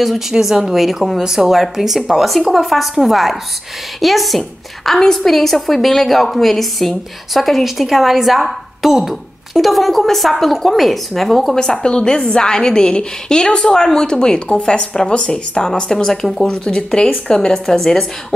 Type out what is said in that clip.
Utilizando ele como meu celular principal, assim como eu faço com vários. E assim, a minha experiência foi bem legal com ele sim, só que a gente tem que analisar tudo. Então vamos começar pelo começo, né? Vamos começar pelo design dele. E ele é um celular muito bonito, confesso pra vocês, tá? Nós temos aqui um conjunto de três câmeras traseiras.